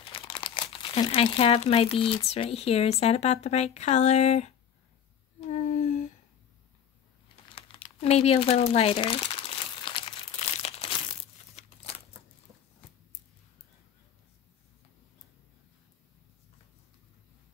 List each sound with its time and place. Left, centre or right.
0.0 s speech: centre
5.5 s a sound: centre
7.4 s crumpling: centre